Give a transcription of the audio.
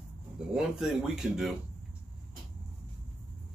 The one thing we can do.